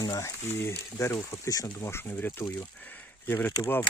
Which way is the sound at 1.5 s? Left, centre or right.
Left.